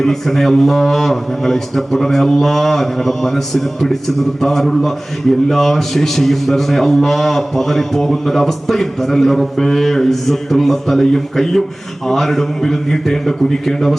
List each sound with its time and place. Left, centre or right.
0.0 s a man's voice: centre